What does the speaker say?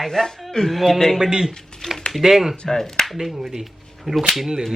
อีกแล้วงงไปดิ พี่เด้ง ใช่ เด้งไปดิลูกชิ้นหรือ